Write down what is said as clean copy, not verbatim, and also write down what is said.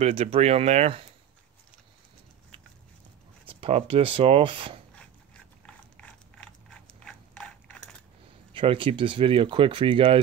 Bit of debris on there. Let's pop this off. Try to keep this video quick for you guys.